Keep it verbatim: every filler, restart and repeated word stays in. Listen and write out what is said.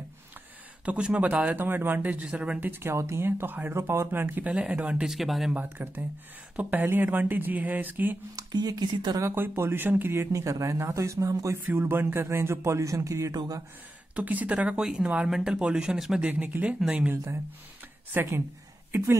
तो कुछ मैं बता देता हूँ एडवांटेज डिसएडवांटेज क्या होती हैं। तो hydro power plant की पहले एडवांटेज के बारे में बात करते हैं। तो पहली एडवांटेज ये है इसकी कि ये किसी तरह का कोई पॉल्यूशन क्रिएट नहीं कर रहा है, ना तो इसमें हम कोई फ्यूल बर्न कर रहे हैं जो पॉल्यूशन क्रिएट होगा, तो किसी तरह का कोई इन्वायरमेंटल पॉल्यूशन इसमें देखने के लिए नहीं मिलता है। Second, it will